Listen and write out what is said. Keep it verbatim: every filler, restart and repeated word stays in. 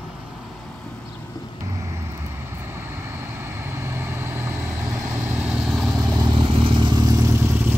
(no speech)